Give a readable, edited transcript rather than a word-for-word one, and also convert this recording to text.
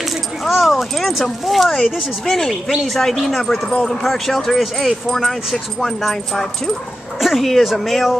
Oh, handsome boy. This is Vinny. Vinny's ID number at the Baldwin Park Shelter is A4961952. He is a male.